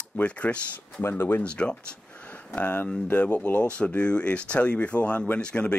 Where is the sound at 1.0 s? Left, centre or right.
Left.